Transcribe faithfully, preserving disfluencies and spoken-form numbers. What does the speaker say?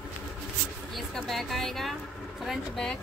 ये इसका बैक आएगा, फ्रंट बैक।